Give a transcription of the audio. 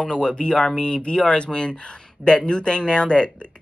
Know what VR mean. VR is when that new thing now that